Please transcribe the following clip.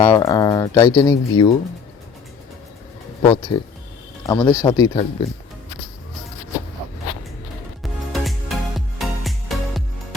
Titanic view পথে। আমাদের সাথেই থাকবেন।